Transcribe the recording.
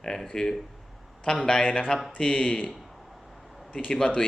คือ ท่านใดนะครับที่คิดว่าตัว